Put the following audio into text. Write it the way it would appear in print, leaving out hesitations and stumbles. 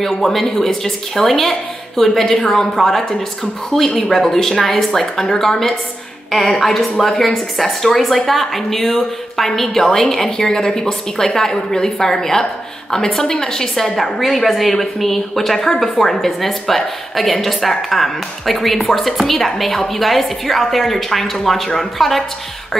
Woman who is just killing it, who invented her own product and just completely revolutionized like undergarments. And I just love hearing success stories like that. I knew by me going and hearing other people speak like that, it would really fire me up. It's something that she said that really resonated with me, which I've heard before in business, but again, just that like reinforced it to me. That may help you guys. If you're out there and you're trying to launch your own product, or